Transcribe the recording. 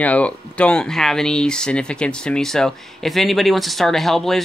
don't have any significance to me. So if anybody wants to start a Hellblazer